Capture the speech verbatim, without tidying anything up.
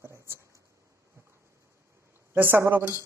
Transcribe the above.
करायचा. रसाबरोबर.